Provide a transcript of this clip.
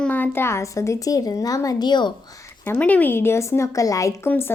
മാത്രം ആസ്വദിച്ചിരുന്നാൽ മതിയോ? നമ്മുടെ വീഡിയോസിനൊക്കെ ലൈക്കും.